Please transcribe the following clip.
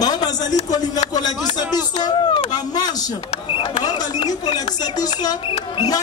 Bao bazali kolinga kolakisa biso bamarche, bao balingi kolakisa biso.